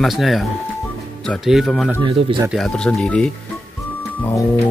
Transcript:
Pemanasnya ya. Jadi pemanasnya itu bisa diatur sendiri, mau.